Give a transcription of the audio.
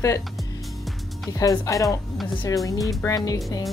It because I don't necessarily need brand new things.